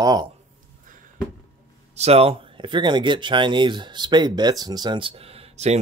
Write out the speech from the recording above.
All. So if you're going to get Chinese spade bits, and since it seems